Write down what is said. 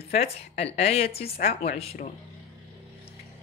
الفتح الآية 29.